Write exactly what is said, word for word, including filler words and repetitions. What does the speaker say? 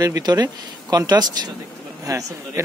ভিতরে কন্ট্রাস্ট। হ্যাঁ।